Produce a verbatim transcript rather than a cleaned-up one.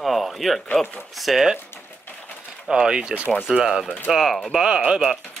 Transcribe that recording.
Oh, you're a good boy. Sit. Oh, he just wants love. Oh, bah, bah.